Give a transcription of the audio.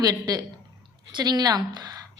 வெட்டு. சரிங்களா?